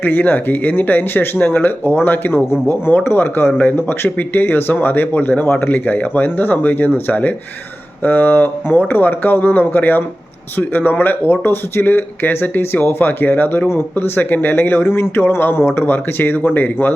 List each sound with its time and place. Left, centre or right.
0.0 s speech: left